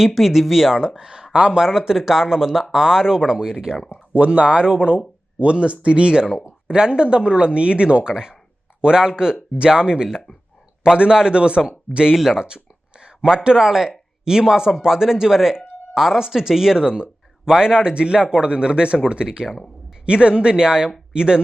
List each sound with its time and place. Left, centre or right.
0.0 s speech: centre
0.8 s speech: centre
1.6 s speech: centre
4.1 s speech: right
12.1 s a sound: centre
13.2 s speech: centre
16.8 s a sound: right
17.8 s speech: right